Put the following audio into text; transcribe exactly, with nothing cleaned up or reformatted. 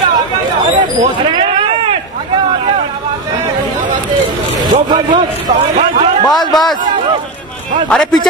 बस बस, अरे पीछे।